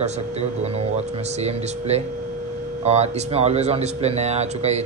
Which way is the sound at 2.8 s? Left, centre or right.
Right.